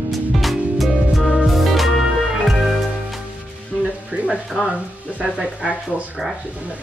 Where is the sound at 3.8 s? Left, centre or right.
Right.